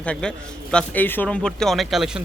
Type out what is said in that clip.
থাকবে। প্লাস এই শোরুম ভর্তি অনেক কালেকশন।